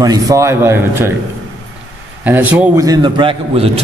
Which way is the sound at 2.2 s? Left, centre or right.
Centre.